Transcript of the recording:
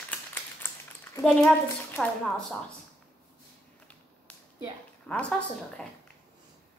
Then you have to try the mild sauce. Yeah. Mild sauce is okay.